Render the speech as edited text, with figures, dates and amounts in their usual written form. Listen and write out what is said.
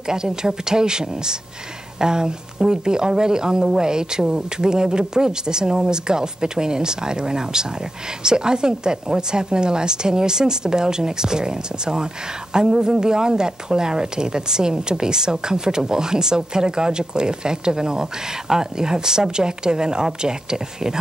At interpretations, we'd be already on the way to being able to bridge this enormous gulf between insider and outsider. See, I think that what's happened in the last 10 years since the Belgian experience and so on, I'm moving beyond that polarity that seemed to be so comfortable and so pedagogically effective and all. You have subjective and objective, you know.